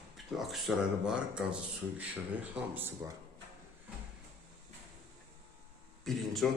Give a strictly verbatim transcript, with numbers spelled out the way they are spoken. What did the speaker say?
Bütün aksesuarları var, qazı, su, işığı hamısı var. Birinci.